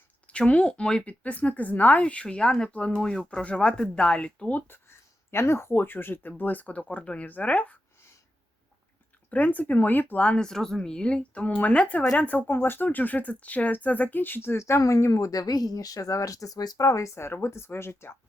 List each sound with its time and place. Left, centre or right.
0.3 s speech: left
1.0 s speech: left
2.6 s speech: left
3.0 s speech: centre
4.7 s speech: left
9.3 s speech: left
10.2 s speech: left
12.5 s speech: left
14.5 s speech: left